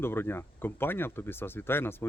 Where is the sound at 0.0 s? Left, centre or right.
Centre.